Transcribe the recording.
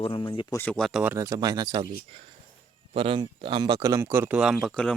म्हणजे पोषक वातावरणाचा महिना चालू आहे. परंतु आंबा कलम करतो, आंबा कलम.